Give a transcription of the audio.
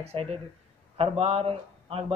Excited हर बार आँख।